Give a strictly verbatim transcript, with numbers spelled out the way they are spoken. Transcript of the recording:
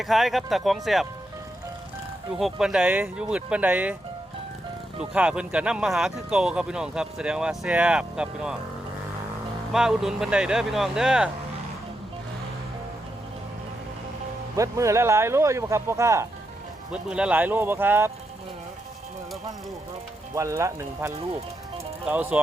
ขายครับแต่ของแซ่บ อยู่หกบันไดอยู่วืดบันได ลูกค้าเพิ่นก็นำมาหาคือเก่าครับพี่น้องครับ แสดงว่าแซ่บครับพี่น้อง มาอุดหนุนบันไดเด้อพี่น้องเด้อ เบิดมือละหลายโลอยู่บ่ครับพ่อค้า เบิดมือละหลายโลบ่ครับ เมื่อเมื่อละพันลูกครับ วันละ หนึ่งพัน ลูก เกาสอง